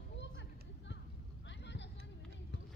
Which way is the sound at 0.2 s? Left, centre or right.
Left.